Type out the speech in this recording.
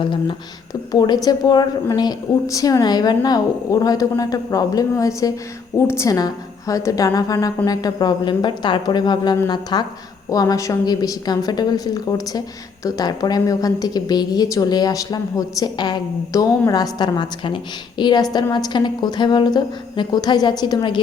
পারলাম না। তো পড়েছে পর মানে উঠছেও না। এবার না ওর হয়তো কোনো একটা প্রবলেম হয়েছে, উঠছে না, হয়তো ডানা ফানা কোনো একটা প্রবলেম। বাট তারপরে ভাবলাম না থাক, ও আমার সঙ্গে বেশি কমফোর্টেবল ফিল করছে। তো তারপরে আমি ওখান থেকে বেরিয়ে চলে আসলাম হচ্ছে একদম রাস্তার মাঝখানে। এই রাস্তার মাঝখানে কোথায় বলো তো, মানে কোথায় যাচ্ছি তোমরা?